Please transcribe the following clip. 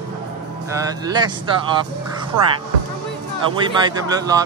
Leicester are crap, and we made them look like